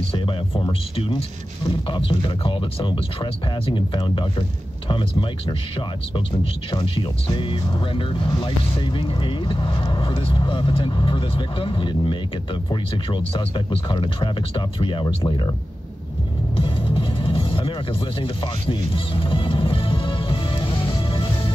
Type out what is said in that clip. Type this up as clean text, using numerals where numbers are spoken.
Say by a former student. Officers got a call that someone was trespassing and found Dr. Thomas Meixner shot, spokesman Sean Shields. They rendered life-saving aid for this victim. He didn't make it. The 46-year-old suspect was caught at a traffic stop 3 hours later. America's listening to Fox News.